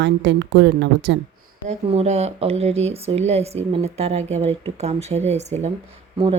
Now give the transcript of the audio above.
Mind টাইন করেন না, বুঝছেন। দেখ মোরা অলরেডি চলে আইছি, মানে তার আগে আবার একটু কাম সেরে আইছিলাম। মোরা।